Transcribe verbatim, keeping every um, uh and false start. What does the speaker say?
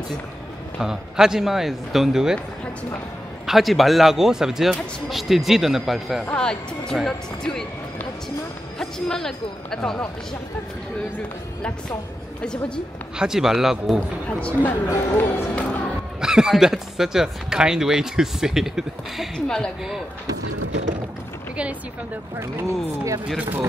어, 하지마 is don't do it. 하지마. 하지 말라고, ça veut dire je t'ai dit de ne pas le faire. Ah, I told you Right. not to do it. 하지마, 하지 말라고. Attends, Ah. non, j'arrive pas à foutre le, le- l'accent. Vas-y, redis. 하지 말라고. 하지 말라고. That's such a kind way to say it. 하지 말라고. You're gonna see from the apartment. Ooh, we have a beautiful.